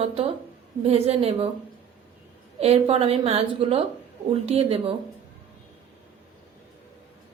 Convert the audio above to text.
মতো ভেজে নেব। এরপর আমি মাছগুলো উল্টিয়ে দেব।